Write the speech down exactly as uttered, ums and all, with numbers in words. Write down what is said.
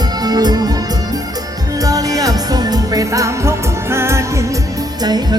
ลอเลียบส่งไปตามท้องหากินใจ